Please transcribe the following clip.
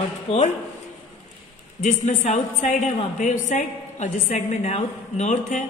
Pole, जिसमें south side है वहां पे उस साइड, और जिस साइड में नॉर्थ है।